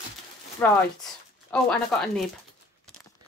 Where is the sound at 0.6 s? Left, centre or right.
Centre.